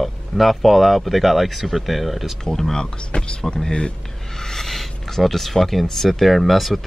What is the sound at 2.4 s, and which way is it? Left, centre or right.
Speech, centre.